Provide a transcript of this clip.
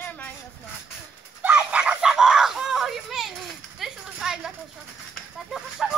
Never mind, that's not. Five knuckle shuffle! Oh, you missed. This is a five knuckle shuffle. Five knuckle shuffle.